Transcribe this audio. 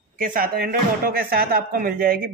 के साथ, Android auto के साथ आपको मिल जाएगी।